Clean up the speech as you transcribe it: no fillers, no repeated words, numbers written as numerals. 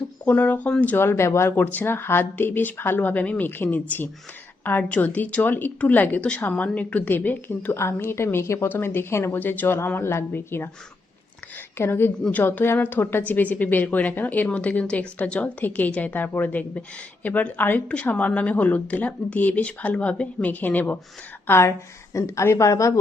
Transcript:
কোনো রকম জল ব্যবহার করছি না, হাত দিয়ে বেশ ভালোভাবে আমি মেখে নিচ্ছি। আর যদি জল একটু লাগে তো সামান্য একটু দেবে, কিন্তু আমি এটা মেখে প্রথমে দেখে নেবো যে জল আমার লাগবে কি না। কেন কি যতই আমরা থোরটা চিপে চিপে বের করি না কেন, এর মধ্যে কিন্তু এক্সট্রা জল থেকেই যায়। তারপরে দেখবে এবার আরেকটু সামান্য আমি হলুদ দিলাম, দিয়ে বেশ ভালোভাবে মেখে নেব। আর আমি বারবার